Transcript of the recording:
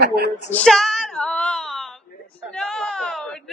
Shut up! No.